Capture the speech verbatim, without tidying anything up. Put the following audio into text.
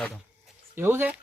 એવું છે.